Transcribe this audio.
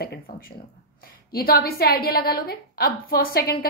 Second function होगा। ये तो आप इससे आइडिया लगा लोगे। अब फर्स्ट सेकंड का।